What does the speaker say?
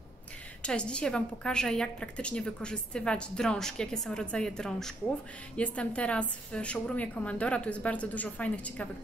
Cześć, dzisiaj Wam pokażę, jak praktycznie wykorzystywać drążki, jakie są rodzaje drążków. Jestem teraz w showroomie Komandora, tu jest bardzo dużo fajnych, ciekawych